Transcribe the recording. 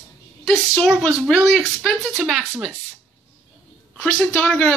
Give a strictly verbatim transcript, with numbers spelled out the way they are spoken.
This sword was really expensive to Maximus. Chris and Don are gonna